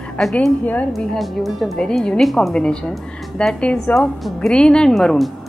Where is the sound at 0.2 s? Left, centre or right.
Centre.